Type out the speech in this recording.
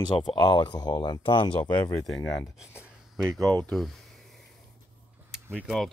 Of alcohol and tons of everything, and we go to.